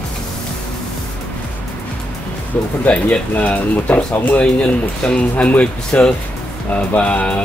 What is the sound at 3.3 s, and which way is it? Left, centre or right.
Speech, left.